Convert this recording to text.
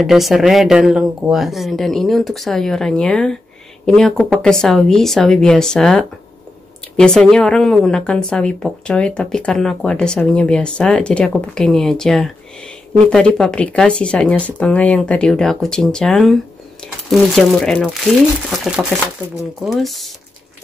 Ada serai dan lengkuas. Nah, dan ini untuk sayurannya. Ini aku pakai sawi, sawi biasa. Biasanya orang menggunakan sawi pokcoy, tapi karena aku ada sawinya biasa, jadi aku pakai ini aja. Ini tadi paprika sisanya setengah yang tadi udah aku cincang. Ini jamur enoki, aku pakai satu bungkus.